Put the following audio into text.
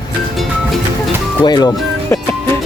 กล้วยลม